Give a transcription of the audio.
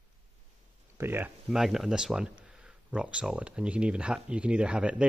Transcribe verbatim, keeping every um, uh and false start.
But yeah, the magnet on this one, rock solid. And you can even ha you can either have it there.